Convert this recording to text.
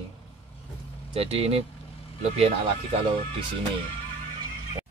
Jadi ini lebih enak lagi kalau di sini.